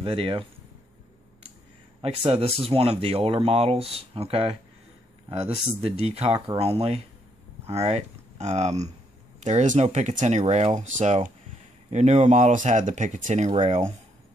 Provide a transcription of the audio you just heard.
Video. Like I said, this is one of the older models, okay? This is the decocker only, alright? There is no Picatinny rail, so your newer models had the Picatinny rail.